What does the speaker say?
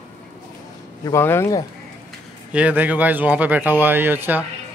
ये कहाँ गए होंगे? ये देखो गाइस वहाँ पे बैठा हुआ है ये बच्चा।